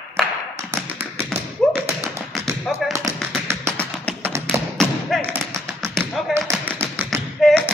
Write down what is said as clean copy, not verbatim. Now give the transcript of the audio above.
Woo. Okay. Hey. Okay. Hey.